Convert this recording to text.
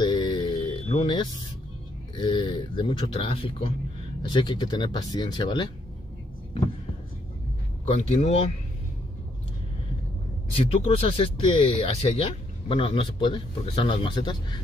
De lunes, de mucho tráfico, así que hay que tener paciencia, ¿vale? Continúo. Si tú cruzas este hacia allá, bueno, no se puede porque están las macetas.